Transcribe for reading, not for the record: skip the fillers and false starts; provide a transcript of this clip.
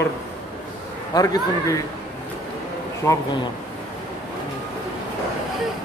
हर किस्म की शॉप हैं यहाँ।